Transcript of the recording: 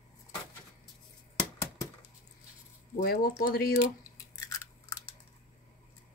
Huevo podrido.